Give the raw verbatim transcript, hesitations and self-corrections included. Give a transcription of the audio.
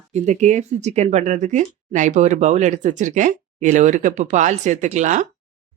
இந்த KFC chicken பண்ணுறதுக்கு நான் இப்போ ஒரு பவுல் எடுத்து வச்சுருக்கேன். இதில் ஒரு கப்பு பால் சேர்த்துக்கலாம்.